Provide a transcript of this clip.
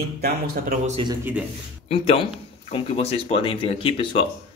Tentar mostrar para vocês aqui dentro. Então, como que vocês podem ver aqui, pessoal,